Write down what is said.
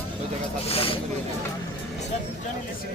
ওই জায়গা।